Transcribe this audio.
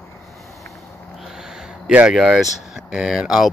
Yeah, guys, and I'll